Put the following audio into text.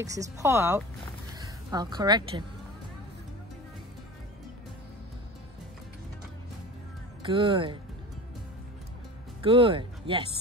Takes his paw out, I'll correct him. Good. Good. Yes.